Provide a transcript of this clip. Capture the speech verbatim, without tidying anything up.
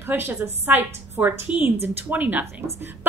Pushed as a site for teens and twenty-nothings.